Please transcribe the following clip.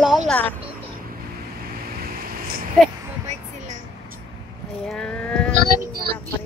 Lola. Mabike sila. Ayan. Wala pa rin.